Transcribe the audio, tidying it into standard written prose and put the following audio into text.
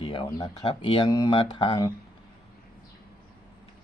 ยวนะครับ เอียงมาทาง